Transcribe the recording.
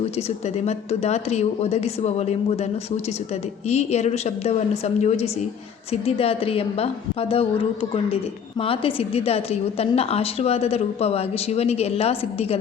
ಸೂಚಿಸುತ್ತದೆ ಮತ್ತು ಧಾತ್ರಿಯು ಒದಗಿಸುವವಳು ಎಂಬುದನ್ನು ಸೂಚಿಸುತ್ತದೆ. ಈ ಎರಡು ಶಬ್ದವನ್ನು ಸಂಯೋಜಿಸಿ ಸಿದ್ಧಿದಾತ್ರಿ ಎಂಬ ಪದವು ರೂಪುಗೊಂಡಿದೆ. ಮಾತೆ ಸಿದ್ಧಿದಾತ್ರಿಯು ತನ್ನ ಆಶೀರ್ವಾದದ ರೂಪವಾಗಿ ಶಿವನಿಗೆ ಎಲ್ಲಾ ಸಿದ್ಧಿಗಳನ್ನು.